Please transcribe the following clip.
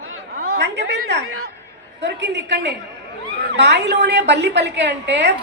లంకె బిందె దొరికింది ఇక్కడనే. బాయిలోనే బల్లి పలికే అంటే.